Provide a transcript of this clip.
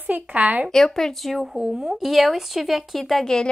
Ficar, Eu Perdi o Rumo e Eu Estive Aqui, da Galia.